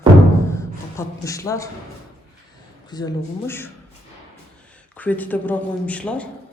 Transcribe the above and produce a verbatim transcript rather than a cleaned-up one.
Kapatmışlar. Güzel olmuş. Küveti de buraya koymuşlar.